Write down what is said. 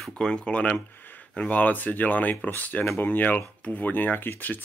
Výfukovým kolenem. Ten válec je dělaný prostě, nebo měl původně nějakých 30.